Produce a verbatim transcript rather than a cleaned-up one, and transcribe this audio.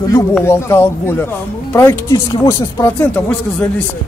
Любого алкоголя. Практически восемьдесят процентов высказались.